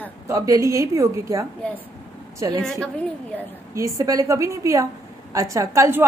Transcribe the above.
तो अब डेली यही पियोगे क्या? यस। चलें। कभी नहीं पिया था। ये इससे पहले कभी नहीं पिया? अच्छा, कल जो।